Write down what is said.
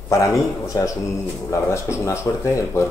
Para mí, o sea, la verdad es que es una suerte el poder.